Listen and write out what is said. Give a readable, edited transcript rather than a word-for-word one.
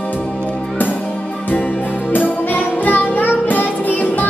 Lumea întreagă am preschimbat.